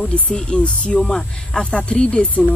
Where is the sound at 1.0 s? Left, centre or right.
Centre.